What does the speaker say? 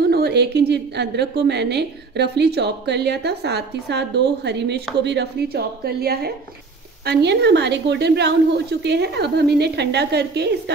और 1 इंच अदरक को मैंने रफली चॉप कर लिया था, साथ ही साथ 2 हरी मिर्च को भी रफली चॉप कर लिया है। अनियन हमारे गोल्डन ब्राउन हो चुके हैं। अब हम इन्हें ठंडा करके इसका